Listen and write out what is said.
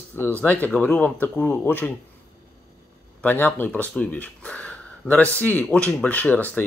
Знаете, говорю вам такую очень понятную и простую вещь. На России очень большие расстояния.